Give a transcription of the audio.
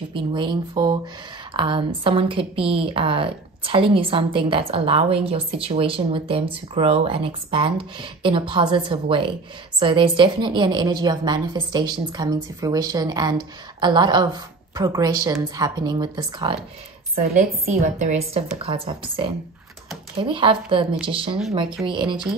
You've been waiting for. Someone could be telling you something that's allowing your situation with them to grow and expand in a positive way. So there's definitely an energy of manifestations coming to fruition and a lot of progressions happening with this card. So let's see what the rest of the cards have to say. Okay, we have the Magician, Mercury energy.